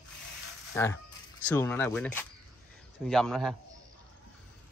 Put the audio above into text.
À, xương nó này quý nè, xương dâm nó ha.